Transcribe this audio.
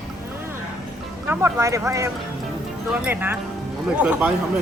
น้ำหมดไวเดี๋ยวพ่อเอ็ม ดูออมเล็ตนะ ออมเล็ตเกินไปออมเล็ต